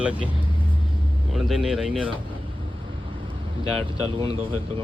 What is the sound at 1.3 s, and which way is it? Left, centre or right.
Speech, centre.